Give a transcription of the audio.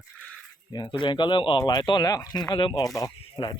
เนี่ยทุเรียนก็เริ่มออกหลายต้นแล้ว เริ่มออกดอกหลาย